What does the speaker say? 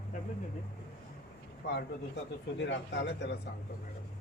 Part दुसरा तो सुधीर आत्ता आला, त्याला सांगतो मॅडम.